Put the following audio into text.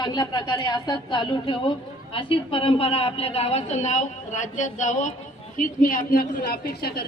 चांगल्या प्रकारे असाच चालू ठेवू, अशीच परंपरा आपल्या गावाचं नाव राज्यात जावं, हीच मी आपल्याकडून अपेक्षा करते.